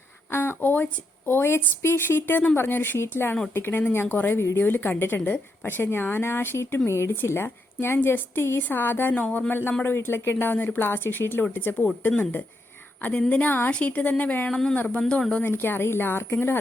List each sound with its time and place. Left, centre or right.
0.3 s a woman's voice: left
9.1 s a woman's voice: left
9.5 s a woman's voice: left
13.0 s a woman's voice: left
14.5 s speech: centre
14.8 s a woman's voice: left
15.5 s a woman's voice: left